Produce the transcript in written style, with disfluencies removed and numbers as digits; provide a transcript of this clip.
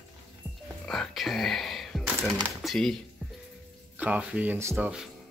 Okay, done with the tea, coffee and stuff.